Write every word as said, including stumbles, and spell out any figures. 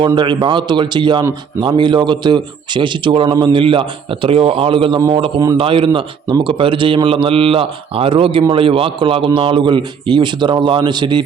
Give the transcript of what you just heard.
കൊണ്ട് ഇബാദത്തുകൾ ചെയ്യാൻ നാം ഈ ലോകത്ത് ശേഷിച്ചു കൊള്ളണമെന്നില്ല. എത്രയോ ആളുകൾ നമ്മോടൊപ്പം ഉണ്ടായിരുന്ന, നമുക്ക് പരിചയമുള്ള നല്ല ആരോഗ്യമുള്ള യുവാക്കളാകുന്ന ആളുകൾ ഈ വിശുദ്ധ റമളാൻ ശരീഫ്.